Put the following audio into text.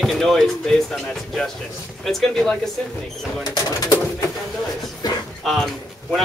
A noise based on that suggestion. And it's going to be like a symphony because I'm going to come up and I'm going to make that noise. When